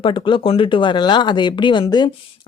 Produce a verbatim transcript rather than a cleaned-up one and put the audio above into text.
கட்டுப்பாட்டுக்குள்ளே கொண்டுட்டு வரலாம், அதை எப்படி வந்து.